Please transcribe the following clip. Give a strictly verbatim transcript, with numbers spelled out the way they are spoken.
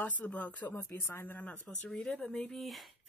Lost the book, so it must be a sign that I'm not supposed to read it, but maybe